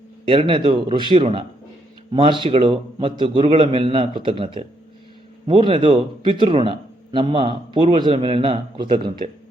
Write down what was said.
ಎರಡನೇದು ಋಷಿ ಋಣ, ಮಹರ್ಷಿಗಳು ಮತ್ತು ಗುರುಗಳ ಮೇಲಿನ ಕೃತಜ್ಞತೆ. ಮೂರನೇದು ಪಿತೃಋಣ, ನಮ್ಮ ಪೂರ್ವಜರ ಮೇಲಿನ ಕೃತಜ್ಞತೆ.